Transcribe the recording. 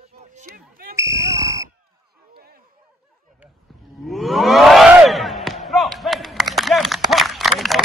Bra! Jämnt!